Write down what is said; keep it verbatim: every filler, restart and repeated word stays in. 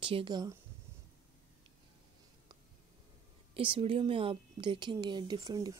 देखिएगा। इस वीडियो में आप देखेंगे डिफरेंट।